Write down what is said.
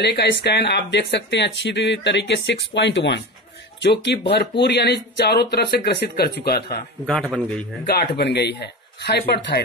गले का स्कैन आप देख सकते हैं अच्छी तरीके 6.1, जो कि भरपूर यानी चारों तरफ से ग्रसित कर चुका था। गांठ बन गई है। गांठ बन गई है।